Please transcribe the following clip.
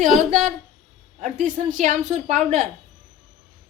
હળદર, અડધી ચમચી આમચૂર પાવડર.